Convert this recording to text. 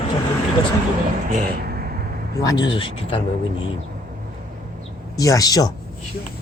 물기가 생기네요. 예. 이거 완전 시켰다는 거예요, 고객님. 이해하시죠?